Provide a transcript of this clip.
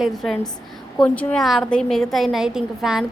లేదు ఫ్రెండ్స్, కొంచెమే ఆడతాయి, మిగతాయి నైట్ ఇంక ఫ్యాన్.